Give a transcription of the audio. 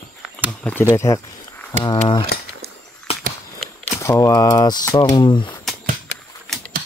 ກໍຈະໄດ້ແທກ ເພາະວ່າ